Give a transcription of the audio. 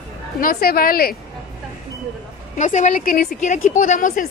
No se vale. No se vale que ni siquiera aquí podamos